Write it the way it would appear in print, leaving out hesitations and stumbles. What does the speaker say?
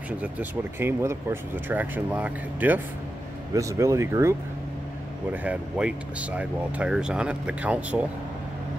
Options that this would have came with, of course, was a traction lock diff, visibility group, would have had white sidewall tires on it, the console.